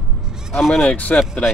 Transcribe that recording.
I'm going to accept that I